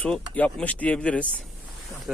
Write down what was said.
Su yapmış diyebiliriz.